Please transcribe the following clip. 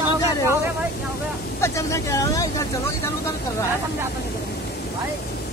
हो गया भाई, क्या हो गया? जब से कह रहा हूँ इधर चलो, इधर उधर कर रहा है। समझाता नहीं भाई।